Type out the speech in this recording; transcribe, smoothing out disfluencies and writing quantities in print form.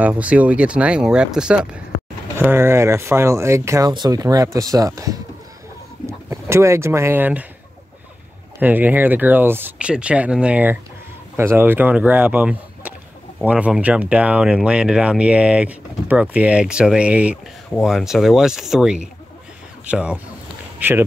We'll see what we get tonight and we'll wrap this up. All right, our final egg count so we can wrap this up. 2 eggs in my hand. And you can hear the girls chit-chatting in there as I was going to grab them. One of them jumped down and landed on the egg, broke the egg, so they ate one. So there was 3. So should have